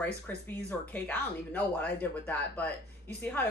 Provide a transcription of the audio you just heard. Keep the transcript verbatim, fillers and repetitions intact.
Rice Krispies or cake. I don't even know what I did with that, but you see how I